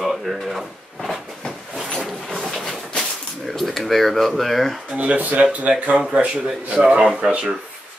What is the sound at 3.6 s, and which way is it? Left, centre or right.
Speech, centre.